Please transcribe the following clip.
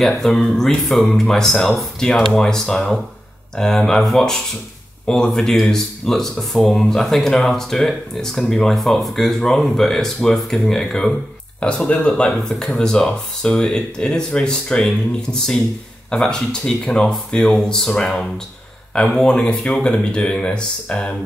Get them refoamed myself, DIY style. I've watched all the videos, looked at the forms. I think I know how to do it. It's going to be my fault if it goes wrong, but it's worth giving it a go. That's what they look like with the covers off. So it is very strange, and you can see I've actually taken off the old surround. I'm warning, if you're going to be doing this,